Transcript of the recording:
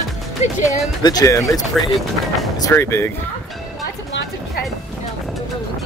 The gym. The gym. It's pretty. It's very big. Lots and lots of treadmills overlooking.